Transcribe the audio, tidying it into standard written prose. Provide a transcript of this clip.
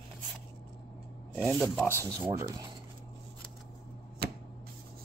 And the boss is ordered.